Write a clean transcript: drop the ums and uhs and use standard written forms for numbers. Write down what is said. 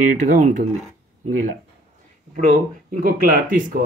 నీట్గా ఉంటుంది. ఇలా ఇప్పుడు ఇంకో క్లాత్ తీసుకోవాలి.